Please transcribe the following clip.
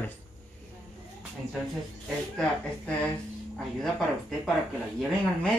Entonces, esta es ayuda para usted para que la lleven al médico.